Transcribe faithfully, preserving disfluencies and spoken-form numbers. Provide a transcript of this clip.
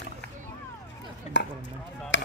What I mentioned.